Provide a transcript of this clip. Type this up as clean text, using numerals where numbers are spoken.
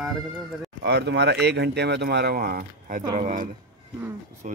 और तुम्हारा 1 घंटे में तुम्हारा वहाँ हैदराबाद।